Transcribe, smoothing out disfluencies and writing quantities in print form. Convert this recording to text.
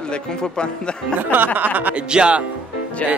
El de Kung Fu Panda. Ya.